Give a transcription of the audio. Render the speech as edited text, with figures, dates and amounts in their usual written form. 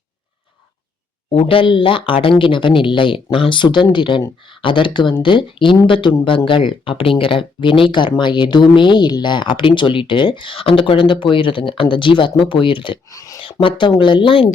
உடல்ல அடங்கினவன் இல்லை, நான் சுதந்திரன், அதற்கு வந்து இன்ப துன்பங்கள் அப்படிங்கிற வினை கர்மா எதுவுமே இல்லை அப்படின்னு சொல்லிட்டு அந்த குழந்தை போயிருதுங்க. அந்த ஜீவாத்மா போயிருது. மற்றவங்களெல்லாம் இந்த